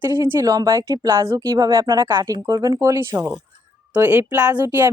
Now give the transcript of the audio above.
ইঞ্চি লম্বা একটি প্লাজো কিভাবে আপনারা কাটিং করবেন কলি সহ। তো এই প্লাজোটি।